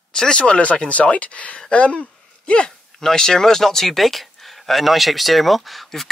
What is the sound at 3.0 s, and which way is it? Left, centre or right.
Speech, centre.